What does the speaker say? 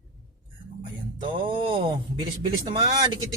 Ano ba yan to? Bilis-bilis naman. Dikit.